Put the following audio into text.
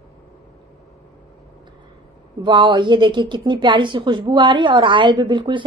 वाह, ये देखिए कितनी प्यारी सी खुशबू आ रही है और ऑयल भी बिल्कुल।